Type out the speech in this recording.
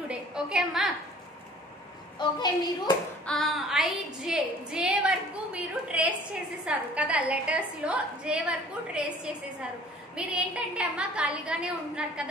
Today. Okay అమ్మా. Okay, మీరు I J J వరకు మీరు ట్రేస్ చేసేసారు కదా, లెటర్స్లో జే వరకు ట్రేస్ చేసేసారు. మీరు ఏంటంటే అమ్మా ఖాళీగానే ఉంటున్నారు కదా.